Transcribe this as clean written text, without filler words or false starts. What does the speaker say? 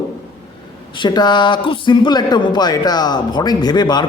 সেটা খুব সিম্পল একটা উপায়, এটা অনেক ভেবে বার।